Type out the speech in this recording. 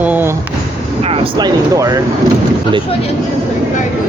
Sliding door. Ulit. Actually, ano siya, sir? Cargo.